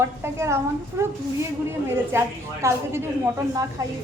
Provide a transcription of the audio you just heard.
বরটাকে আর আমাকে পুরো ঘুরিয়ে ঘুরিয়ে মেরেছে। আর কালকে যদি মটন না খাইয়ে।